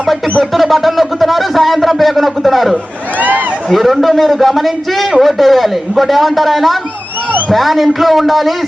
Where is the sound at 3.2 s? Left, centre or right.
Right.